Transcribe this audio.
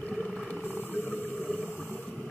(no speech)